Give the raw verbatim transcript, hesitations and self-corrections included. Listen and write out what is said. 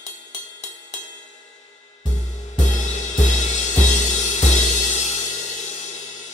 (no speech)